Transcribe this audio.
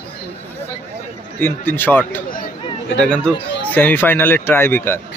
3-3 shot. এটা কিন্তু সেমিফাইনালের ট্রাইব্রেকার।